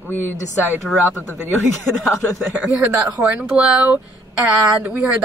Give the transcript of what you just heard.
We decided to wrap up the video and get out of there. We heard that horn blow and we heard